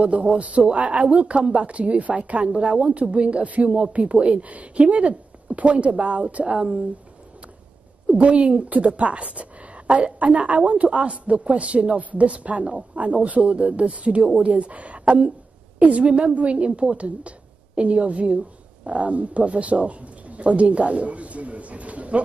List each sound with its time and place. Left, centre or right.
0.0 s speech: right
8.1 s a woman's voice: right